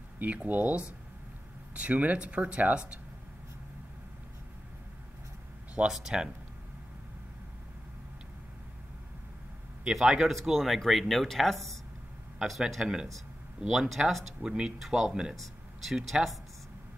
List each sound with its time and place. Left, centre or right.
0.2 s speech: right
5.9 s a man's voice: centre
9.8 s a man's voice: centre
14.4 s a man's voice: centre